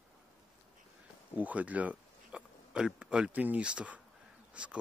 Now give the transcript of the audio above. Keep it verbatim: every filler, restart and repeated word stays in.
Ухо для альп- альпинистов.